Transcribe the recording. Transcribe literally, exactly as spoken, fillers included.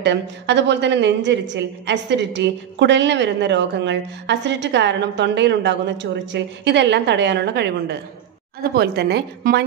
അതുപോലെ തന്നെ നെഞ്ചെരിച്ചിൽ, അസിഡിറ്റി, കുടലിന് വരുന്ന രോഗങ്ങൾ, അസിഡിറ്റി കാരണം തൊണ്ടയിലുണ്ടാകുന്ന ചൊറിച്ചിൽ, ഇതെല്ലാം തടയാനുള്ള കഴിവുണ്ട്. അതുപോലെ തന്നെ.